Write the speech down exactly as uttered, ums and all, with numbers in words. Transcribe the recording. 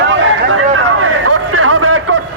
করতে হবে। করতে।